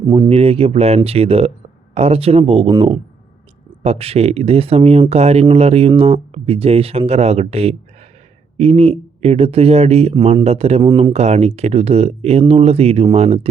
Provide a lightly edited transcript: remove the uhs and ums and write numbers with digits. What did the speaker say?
മുന്നിലേക്ക് പ്ലാൻ ചെയ്ത് അർച്ചന പോകുന്നു. പക്ഷേ ഇതേസമയം കാര്യങ്ങളറിയുന്ന വിജയശങ്കർ ആകട്ടെ ഇനി എടുത്തുചാടി മണ്ടത്തരമൊന്നും കാണിക്കരുത് എന്നുള്ള തീരുമാനത്തിൽ.